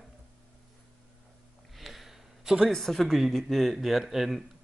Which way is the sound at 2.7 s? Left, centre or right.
Centre.